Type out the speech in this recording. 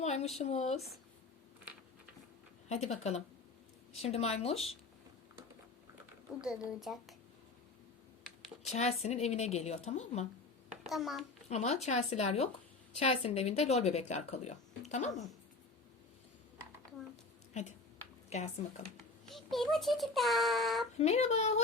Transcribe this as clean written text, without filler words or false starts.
Maymuşumuz. Hadi bakalım. Şimdi maymuş Bu da duracak. Chelsea'nin evine geliyor, tamam mı? Tamam. Ama Chelsea'ler yok. Chelsea'nin evinde lol bebekler kalıyor. Tamam mı? Tamam. Hadi gelsin bakalım. Merhaba çocuklar. Merhaba.